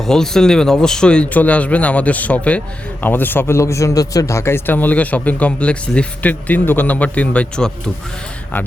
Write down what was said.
Wholesale নেবেন অবশ্যই চলে আসবেন আমাদের শপে। আমাদের শপের লোকেশনটা হচ্ছে Dhaka eastern Mallika shopping complex, লিফটের 3, দোকান নম্বর 3/74। আর